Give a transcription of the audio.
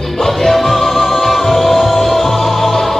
Voz de amor.